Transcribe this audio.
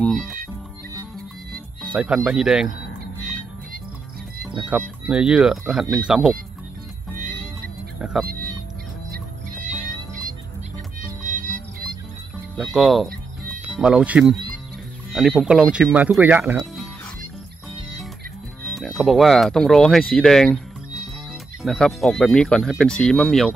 สายพันธุ์บาฮีแดง นะครับเนื้อเยื่อรหัส136นะครับ แล้วก็ มาลองชิม อันนี้ผมก็ลองชิมมาทุกระยะนะครับ เนี่ยเขาบอกว่าต้องรอให้สีแดง นะครับออกแบบนี้ก่อนให้เป็นสีมะเหมี่ยว